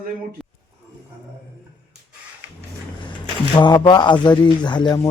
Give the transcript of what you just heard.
बाबा आजारी झाल्यामुळे.